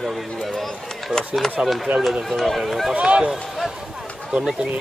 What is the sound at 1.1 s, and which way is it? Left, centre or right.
Speech, centre.